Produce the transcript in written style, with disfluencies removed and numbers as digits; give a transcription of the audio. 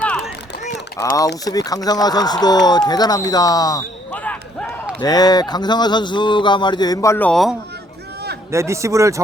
아, 우수비 강성아 선수도 대단합니다. 네, 강성아 선수가 말이죠, 왼발로 네, 리시브를.